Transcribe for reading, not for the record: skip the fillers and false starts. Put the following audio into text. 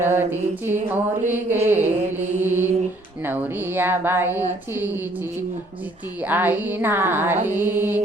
हळदीची मोरी गेली. नवरी या बाईची जिची आई नाली.